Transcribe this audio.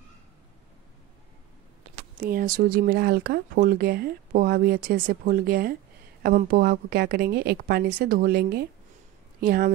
तो यहाँ सूजी मेरा हल्का फूल गया है, पोहा भी अच्छे से फूल गया है। अब हम पोहा को क्या करेंगे, एक पानी से धो लेंगे। यहाँ।